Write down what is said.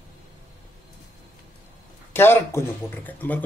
Carrot கொஞ்சம் போட்டிருக்கேன். இந்த மாதிரி.